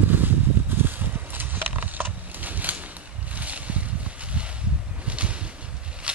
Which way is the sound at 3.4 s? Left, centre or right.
Right.